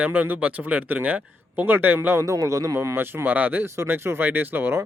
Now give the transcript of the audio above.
டைமில் வந்து பட்ஸ் ஃபுல்லாக எடுத்துருங்க. பொங்கல் டைமில் வந்து உங்களுக்கு வந்து மஷ்ரூம் வராது. ஸோ நெக்ஸ்ட் ஒரு 5 டேஸில் வரும்.